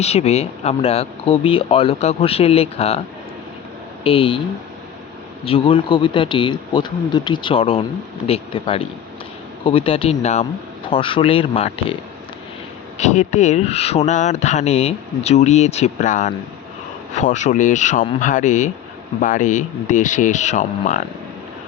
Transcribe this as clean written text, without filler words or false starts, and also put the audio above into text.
হিসেবে আমরা কবি অলকা ঘোষের লেখা এই যুগল কবিতাটির প্রথম দুটি চরণ দেখতে পারি। কবিতাটির নাম ফসলের মাঠে। ক্ষেতের সোনার ধানে জুড়িয়েছে প্রাণ, ফসলের সম্ভারে বাড়ে দেশের সম্মান।